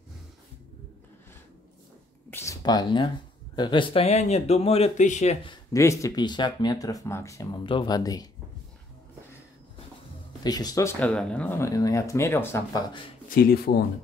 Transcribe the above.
Спальня. Расстояние до моря 1250 метров максимум, до воды. 1100 сказали? Ну, я отмерил сам по телефону.